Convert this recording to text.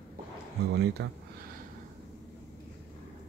Muy bonita.